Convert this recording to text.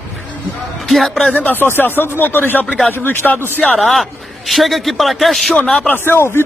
Que representa a Associação dos Motoristas de Aplicativos do Estado do Ceará, chega aqui para questionar, para ser ouvido.